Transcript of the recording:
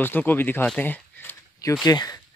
दोस्तों को भी दिखाते हैं, क्योंकि।